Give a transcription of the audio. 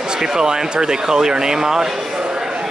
As people enter, they call your name out.